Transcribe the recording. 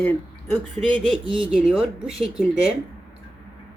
Öksürüğe de iyi geliyor. Bu şekilde.